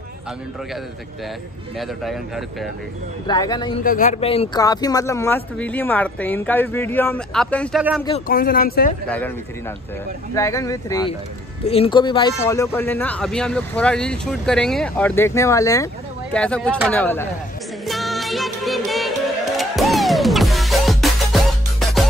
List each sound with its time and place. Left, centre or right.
1.8 s speech: centre
3.3 s speech: centre
3.8 s speech: left; by 7.8 s centre
8.3 s speech: left
10.3 s speech: centre
17.8 s music: centre